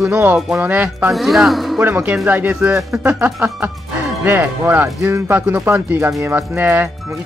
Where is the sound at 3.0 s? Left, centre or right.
Right.